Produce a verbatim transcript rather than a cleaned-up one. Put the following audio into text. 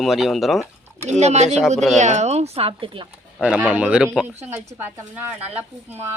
மாதிரியும் வந்துடும். இந்த மாதிரி உதிரியாகவும் சாப்பிட்டுக்கலாம். அது நம்ம நம்ம விருப்பம். நிமிஷம் கழிச்சு பார்த்தோம்னா நல்லா பூக்குமா.